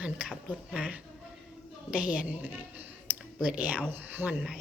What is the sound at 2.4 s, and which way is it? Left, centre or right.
Speech, right.